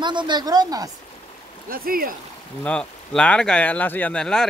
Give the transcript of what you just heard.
Manos negronas. La silla. No, larga, la silla no es larga.